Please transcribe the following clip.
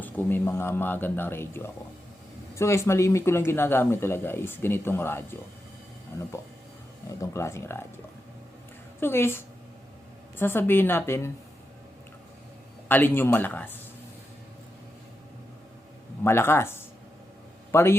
Ko may mga magandang radio ako. So guys, malimit ko lang ginagamit talaga is ganitong radyo. Ano po? Itong klaseng radyo. So guys, sasabihin natin alin yung malakas. Malakas. Pareho.